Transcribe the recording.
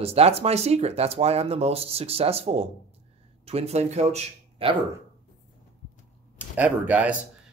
That's my secret. That's why I'm the most successful twin flame coach ever. Ever, guys.